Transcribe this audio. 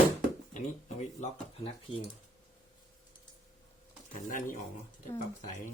อันนี้เอาไว้ล็อกกับพนักพิง หันด้านนี้ออกเนาะจะได้ปรับสาย.